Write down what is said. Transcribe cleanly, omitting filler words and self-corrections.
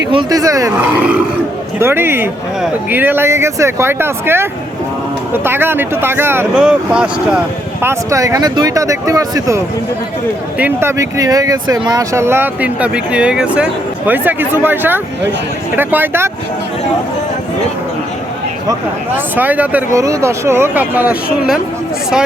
খুলতেছেন দড়ি তো গিরে লাগে গেছে। কয়টা আজকে? তো তাগান, একটু তাগান। পাঁচটা। পাঁচটা, এখানে দুইটা দেখতে পাচ্ছি তো। তিনটা বিক্রি হয়ে গেছে, মাশাল্লাহ, তিনটা বিক্রি হয়ে গেছে। হয়েছে কিছু পয়সা? এটা কয় দাঁত? ছয় দাঁতের গরু। দর্শক আপনারা শুনলেন, ছয়।